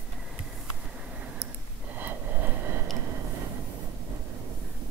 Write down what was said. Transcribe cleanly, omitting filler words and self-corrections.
(no speech)